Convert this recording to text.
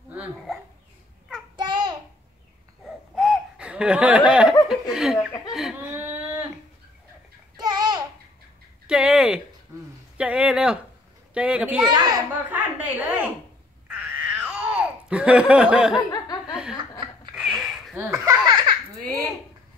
เจ เจ เจเอเร็ว เจเอกับพี่ บ่ค้านได้เลย เออ อุ้ย